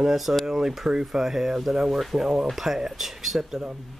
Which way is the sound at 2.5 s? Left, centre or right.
Centre.